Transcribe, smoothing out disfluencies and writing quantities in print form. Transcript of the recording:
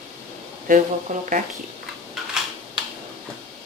Então, eu vou colocar aqui.